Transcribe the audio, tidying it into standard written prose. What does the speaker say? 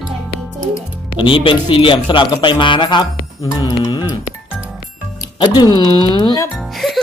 ตอนนี้เป็นสี่เหลี่ยมสลับกันไปมานะครับ อะดึง